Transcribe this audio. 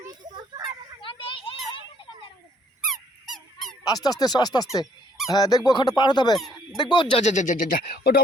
আস্তে আস্তে এসো, আস্তে আস্তে। হ্যাঁ, দেখবো ওখানটা পার হতে হবে, দেখবো। যা যা যা যা যা যা, ওটা।